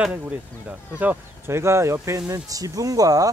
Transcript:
우리 있습니다. 그래서 저희가 옆에 있는 지붕과